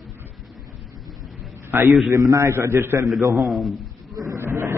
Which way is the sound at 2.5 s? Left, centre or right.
Right.